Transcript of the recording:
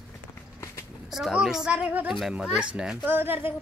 Established in my mother's name.